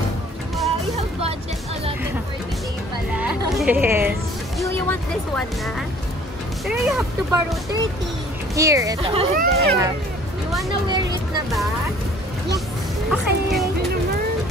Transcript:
Wow, you have budget allotted for today pala. Yes. You want this one na? Pero you have to borrow 30. Here, ito. I have. You wanna wear it na ba? Yes. Okay.